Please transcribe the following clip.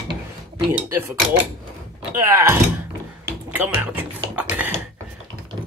being difficult. Ah, come out, you fuck.